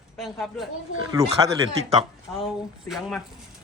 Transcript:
แป้งพับด้วย ลูกค้าจะเล่น TikTok เอาเสียงมา